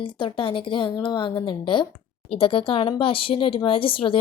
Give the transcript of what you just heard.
തൊട്ട് അനുഗ്രഹങ്ങൾ വാങ്ങുന്നുണ്ട്. ഇതൊക്കെ കാണുമ്പോൾ അശ്വിൻ ഒരുമാതിരി ശ്രുതി.